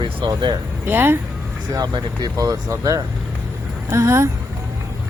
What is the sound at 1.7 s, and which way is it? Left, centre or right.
Speech, right.